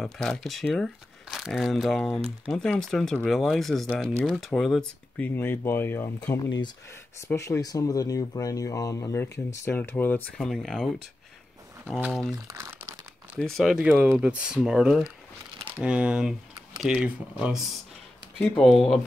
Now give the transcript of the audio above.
Package here. And one thing I'm starting to realize is that newer toilets being made by companies, especially some of the new brand new American Standard toilets coming out, they decided to get a little bit smarter and gave us people a